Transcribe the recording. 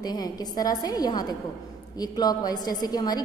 हैं। किस तरह से, यहाँ देखो ये क्लॉकवाइज, जैसे कि हमारी।